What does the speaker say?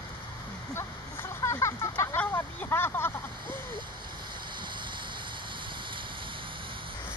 Kalah sama dia.